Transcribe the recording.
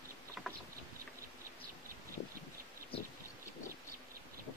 (no speech)